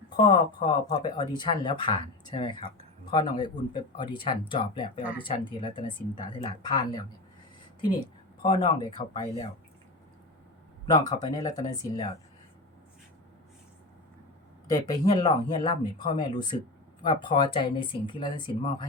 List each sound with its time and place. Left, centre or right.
0.2 s speech: centre
10.8 s speech: centre
14.7 s speech: centre